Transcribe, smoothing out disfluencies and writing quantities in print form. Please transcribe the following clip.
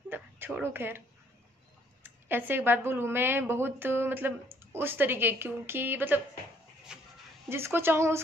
मतलब छोड़ो खैर। ऐसे एक बात बोलूँ, मैं बहुत मतलब उस तरीके की हूँ कि मतलब जिसको चाहूँ।